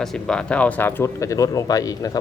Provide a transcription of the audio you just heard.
50 บาท ถ้าเอา 3 ชุดก็จะลดลงไปอีกนะครับ